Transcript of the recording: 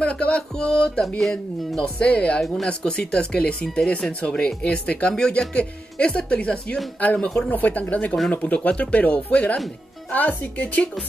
Acá abajo también, no sé, algunas cositas que les interesen sobre este cambio, ya que esta actualización a lo mejor no fue tan grande como el 1.4, pero fue grande. Así que chicos,